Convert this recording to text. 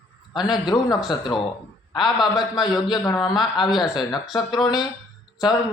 અને ધ્રુવ નક્ષત્રો આ બાબતમાં યોગ્ય ગણવામાં આવ્યા છે. નક્ષત્રોની.